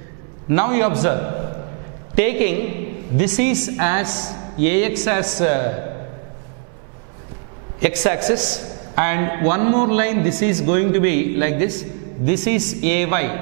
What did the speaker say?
Now you observe, taking this is as AX as x-axis, and one more line, this is going to be like this. This is AY.